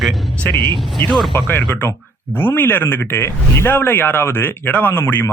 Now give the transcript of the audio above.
சரி, இது ஒரு பக்கம் இருக்கட்டும். பூமியில இருந்துகிட்டு நிலாவுல யாராவது இடம் வாங்க முடியுமா?